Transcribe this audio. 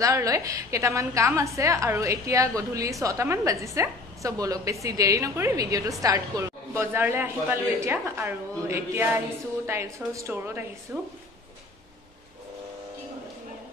বজাৰলৈ কেইটামান কাম আছে আৰু এতিয়া গধূলি 6টামান বাজিছে। চ' ব'লক, বেছি দেৰি নকৰি ভিডিঅ'টো ষ্টাৰ্ট কৰোঁ। বজাৰলৈ আহি পালোঁ এতিয়া আৰু এতিয়া আহিছোঁ টাইলছৰ ষ্ট'ৰত আহিছোঁ।